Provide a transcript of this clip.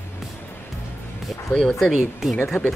所以我这里顶的特别。